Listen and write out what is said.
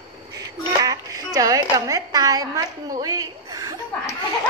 Dạ. Trời ơi, cầm hết tai, mắt, mũi.